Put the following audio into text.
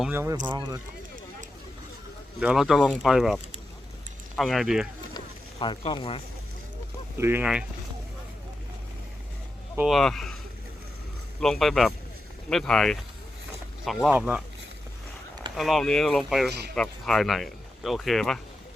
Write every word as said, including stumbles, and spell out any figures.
ผมยังไม่พร้อมเลย เดี๋ยวเราจะลงไปแบบ เอาไงดี ถ่ายกล้องไหมหรือยังไง เพราะว่า ลงไปแบบไม่ถ่ายสองรอบแล้วถ้ารอบนี้ลงไปแบบถ่ายไหนจะโอเคปะ